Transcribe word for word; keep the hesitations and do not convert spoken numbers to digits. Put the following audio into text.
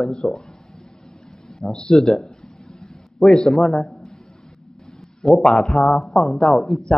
所。啊，是的，为什么呢？我把它放到一张。